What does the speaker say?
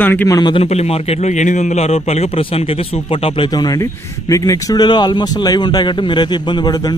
దానికి మన మదనపల్లి మార్కెట్లో 860 రూపాయలుగా ప్రస్తుతానికి అయితే సూపర్ టాప్లు అయితే ఉన్నాయండి. మీకు నెక్స్ట్ వీడియోలో ఆల్మోస్ట్ లైవ్ ఉంటాయి కాబట్టి మీరైతే ఇబ్బంది పడద్దండి.